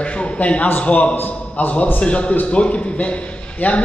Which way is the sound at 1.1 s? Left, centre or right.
Left.